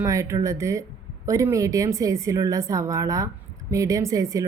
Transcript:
ആയിട്ടുള്ളത് ഒരു മീഡിയം സൈസിലുള്ള സവാള, മീഡിയം സൈസിലുള്ള.